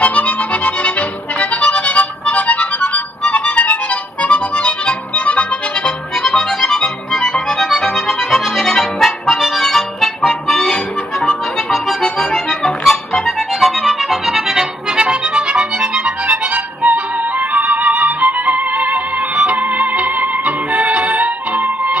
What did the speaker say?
(no speech)